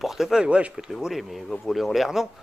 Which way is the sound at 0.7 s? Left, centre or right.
Centre.